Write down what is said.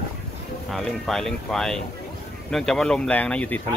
เร่งไฟเร่งไฟ เนื่องจากว่าลมแรงนะอยู่ติดทะเล